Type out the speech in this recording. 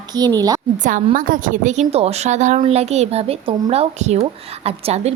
মাখিয়ে নিলাম। জাম মাখা খেতে কিন্তু অসাধারণ লাগে এভাবে, তোমরাও খেও। আর যাদের